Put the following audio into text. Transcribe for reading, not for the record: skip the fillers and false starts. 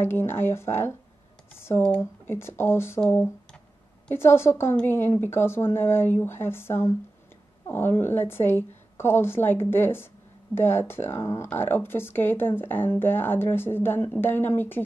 In IFL. So it's also convenient because whenever you have some, or let's say, calls like this that are obfuscated and the address is dynamically